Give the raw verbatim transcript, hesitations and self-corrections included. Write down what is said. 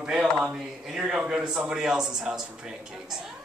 Bail on me, and you're gonna go to somebody else's house for pancakes.